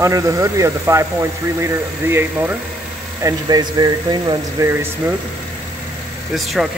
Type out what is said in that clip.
Under the hood, we have the 5.3 liter V8 motor. Engine bay is very clean, runs very smooth. This truck